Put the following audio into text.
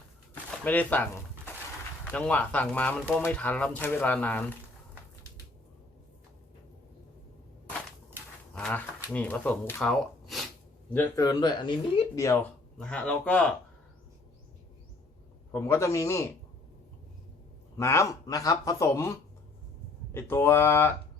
ไม่ได้สั่ง จังหวะสั่งมามันก็ไม่ทันแล้วใช้เวลานาน นี่ผสมของเขา เยอะเกินด้วยอันนี้นิดเดียวนะฮะแล้วก็ ผมก็จะมีนี่ น้ำนะครับผสม ไอตัว